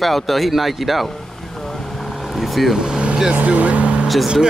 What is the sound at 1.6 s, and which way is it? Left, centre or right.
Vehicle, centre.